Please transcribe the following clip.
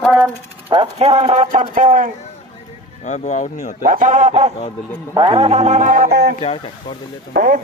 वो आउट नहीं होते। और दिले तो चार चक्कर दिले तो।